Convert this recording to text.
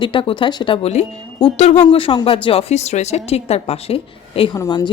মন্দিরটা কোথায় সেটা বলি। উত্তরবঙ্গ সংবাদ যে অফিস রয়েছে ঠিক তার পাশে এই হনুমানজি।